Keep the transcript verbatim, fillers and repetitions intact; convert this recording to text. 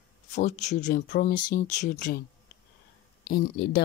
Four children, promising children, and that.